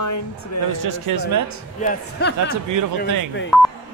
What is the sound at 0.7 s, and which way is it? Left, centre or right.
Speech, right.